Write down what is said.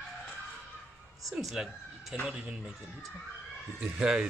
Seems like you cannot even make a liter. Yeah,